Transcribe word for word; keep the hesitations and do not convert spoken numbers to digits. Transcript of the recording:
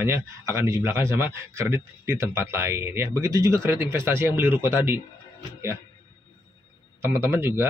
Akan dijumlahkan sama kredit di tempat lain ya. Begitu juga kredit investasi yang beli ruko tadi ya. Teman-teman juga.